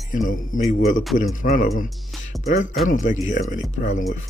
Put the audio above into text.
You know, Mayweather put in front of him. But I don't think he have any problem with